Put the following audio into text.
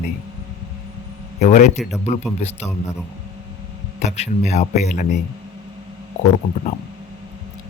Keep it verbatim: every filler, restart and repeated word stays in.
ఎవరైతే డబ్బులు పంపిస్తూ ఉన్నారో తక్షణమే ఆపేయాలని కోరుకుంటున్నాము.